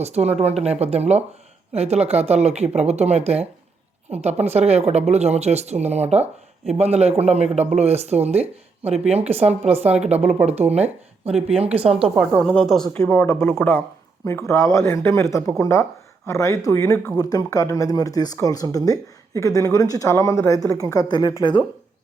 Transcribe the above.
వస్తున్నటువంటి నేపథ్యంలో రైతుల ఖాతాల్లోకి ప్రభుత్వం అయితే తప్పనిసరిగా ఈ యొక్క డబ్బులు జమ చేస్తుందన్నమాట. ఇబ్బంది లేకుండా మీకు డబ్బులు వేస్తూ ఉంది. మరి పిఎం కిసాన్ ప్రస్తుతానికి డబ్బులు పడుతూ ఉన్నాయి. మరి పిఎం కిసాన్తో పాటు అన్నదాత సుఖీభవ డబ్బులు కూడా మీకు రావాలి అంటే మీరు తప్పకుండా రైతు యూనిక్ గుర్తింపు కార్డు అనేది మీరు తీసుకోవాల్సి ఉంటుంది. ఇక దీని గురించి చాలామంది రైతులకు ఇంకా తెలియట్లేదు.